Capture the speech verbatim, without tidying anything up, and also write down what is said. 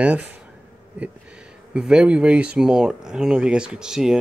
F. Very, very small. I don't know if you guys could see it.